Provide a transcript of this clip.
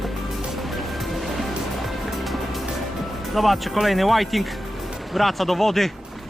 Zobaczcie, kolejny whiting wraca do wody.